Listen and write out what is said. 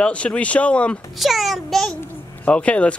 What else should we show them? Show them baby. Okay, let's